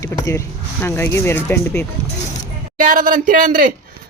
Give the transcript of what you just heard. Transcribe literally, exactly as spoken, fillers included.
ಬಿಡ್ತೀವಿ ರೀ. ಹಂಗಾಗಿ ಎರಡು ಬೆಂಡ್ ಬೇಕು. ಯಾರಾದ್ರ ಅಂತ ಹೇಳಂದ್ರಿ.